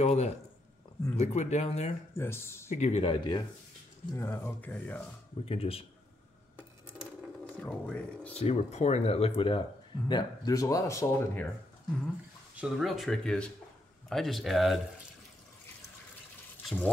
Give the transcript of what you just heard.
All that liquid down there? Yes. I give you an idea. Yeah, okay, yeah. We can just throw away. See, we're pouring that liquid out. Now, there's a lot of salt in here. So the real trick is I just add some water.